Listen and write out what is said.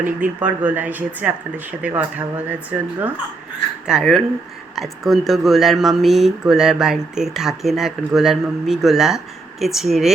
অনেকদিন পর গোলা এসেছে আপনাদের সাথে কথা বলার জন্য, কারণ এখন তো গোলার মাম্মি গোলার বাড়িতে থাকে না। এখন গোলার মাম্মি গোলাকে ছেড়ে।